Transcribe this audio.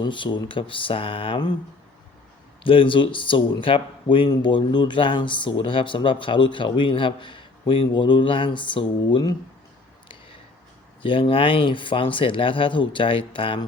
0 กับ 3 เดินสุด0ครับ วิ่งบนรูดล่าง0นะครับสำหรับขาหลุดขาวิ่งนะครับ วิ่งบนรูดล่าง0ยังไงฟังเสร็จแล้วถ้าถูกใจตาม